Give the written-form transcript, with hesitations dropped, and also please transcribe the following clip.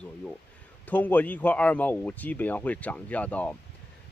左右。通过1块2毛5，基本上会涨价到。